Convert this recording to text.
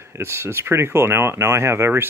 It's pretty cool. Now I have every